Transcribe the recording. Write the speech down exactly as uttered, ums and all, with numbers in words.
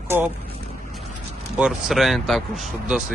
Коп. Борт всередині також досить.